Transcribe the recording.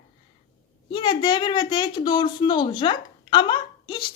Yine D1 ve D2 doğrusunda olacak ama iç